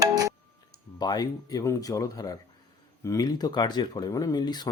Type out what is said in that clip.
বায়ু এবং জলধারার মিলিত কার্যের ফলে, মানে মেনলি।